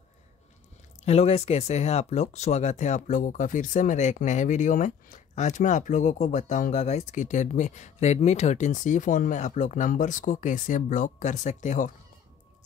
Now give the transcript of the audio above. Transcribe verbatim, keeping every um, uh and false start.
Hello guys, कैसे हैं आप लोग? स्वागत है आप लोगों का फिर से मेरे एक नए वीडियो में। आज मैं आप लोगों को बताऊंगा गाइस कि Redmi Redmi thirteen C phone में आप लोग नंबर्स को कैसे ब्लॉक कर सकते हो।